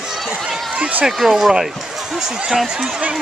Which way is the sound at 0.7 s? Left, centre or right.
Right.